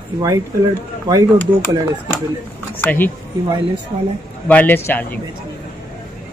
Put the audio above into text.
White colour, white और दो colour है इसके अंदर। सही। ये वायरलेस वाला है, वायरलेस चार्जिंग।